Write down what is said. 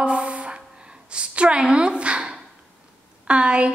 Strength, I